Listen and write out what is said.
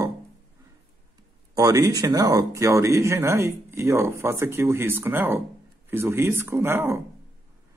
Origem, né, ó, que é a origem, né? E ó, faço aqui o risco, né, ó. Fiz o risco, né, ó.